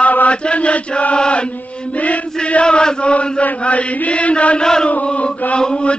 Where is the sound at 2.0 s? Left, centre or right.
Left.